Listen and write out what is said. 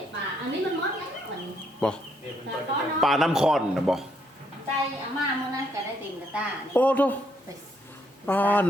ปลาอันนี้มันหมดแล้วอันนี้ บ่ ปลาน้ำคอนนะบ่ ใจอาม่าเมื่อนั้นก็ได้เต็มกระต้า โอ้โธ่ ปลา